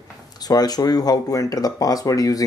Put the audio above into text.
So I'll show you how to enter the password using